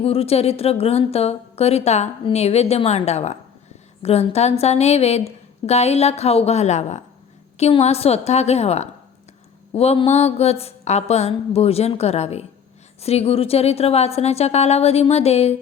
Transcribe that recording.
गुरुचरित्र ग्रंथ करिता नैवेद्य मांडावा. ग्रंथांचा नैवेद्य गाईला खाऊ घालावा किंवा स्वतः घ्यावा व मगच आपण भोजन करावे. श्री गुरुचरित्र वाचनाच्या कालावधीमध्ये.